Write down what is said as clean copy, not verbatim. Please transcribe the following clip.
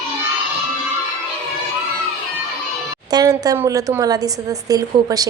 त्यानंतर मुलं तुम्हाला दिसत असतील खूप असे.